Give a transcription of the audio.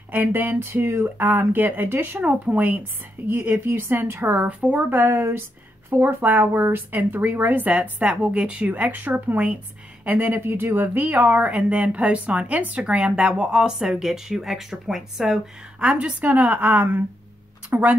And then to get additional points, if you send her 4 bows, 4 flowers, and 3 rosettes, that will get you extra points. And then if you do a VR and then post on Instagram, that will also get you extra points. So I'm just gonna run